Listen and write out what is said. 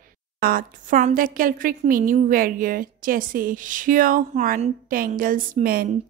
From the Celtic many warrior जैसे Sheohan Tangles Man.